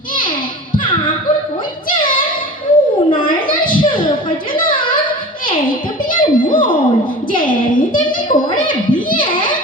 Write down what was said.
হ্যাঁ, ঠাকুর কইছেন উন্নয়নের সুপজনন এই তো বিয়ের মূল, যেমনি তেমনি করে বিয়ে।